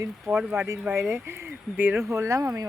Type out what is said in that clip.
পর বাড়ির বাইরে বের হলাম আমি।